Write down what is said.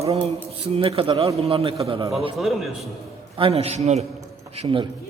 Kavraması ne kadar ağır, bunlar ne kadar ağır? Balataları mı diyorsun? Aynen şunları. Şunları.